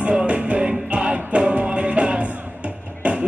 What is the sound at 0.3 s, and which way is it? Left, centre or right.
Music, right.